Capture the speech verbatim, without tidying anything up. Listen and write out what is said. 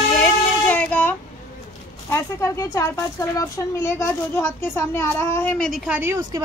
Red मिल जाएगा। ऐसे करके चार पांच कलर ऑप्शन मिलेगा। जो जो हाथ के सामने आ रहा है, मैं दिखा रही हूँ। उसके बाद।